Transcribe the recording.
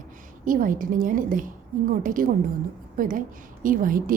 ഈ വൈറ്റിനെ ഞാൻ ഇതേ ഇങ്ങോട്ടേക്ക് കൊണ്ടുവന്നു. ഇപ്പോൾ ഇതാ ഈ വൈറ്റ്.